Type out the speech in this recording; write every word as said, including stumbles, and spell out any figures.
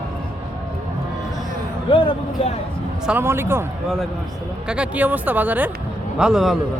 সালাম আলাইকুম। ওয়ালাইকুম আসসালাম। কাকা, কি অবস্থা বাজারের? ভালো ভালো।